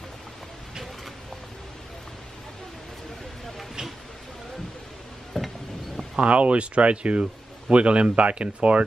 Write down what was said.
I always try to wiggle him back and forth.